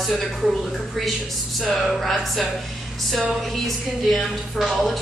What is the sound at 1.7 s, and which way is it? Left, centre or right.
Speech, centre.